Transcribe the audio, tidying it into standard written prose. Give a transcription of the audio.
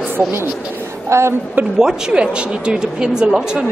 For me. But what you actually do depends a lot on